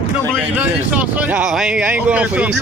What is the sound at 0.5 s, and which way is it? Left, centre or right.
Speech, centre.